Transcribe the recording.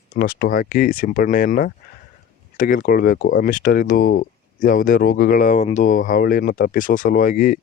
ನಷ್ಟು ಹಾಕಿ ಸಿಂಪಡಣೆಯನ್ನು ತೆಗೆದುಕೊಳ್ಬೇಕು. ಅಮಿಸ್ಟರ್ ಇದು ಯಾವುದೇ ರೋಗಗಳ ಒಂದು ಹಾವಳಿಯನ್ನು ತಪ್ಪಿಸುವ ಸಲುವಾಗಿ.